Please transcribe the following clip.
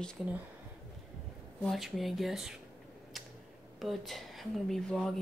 Just gonna watch me, I guess. But I'm gonna be vlogging.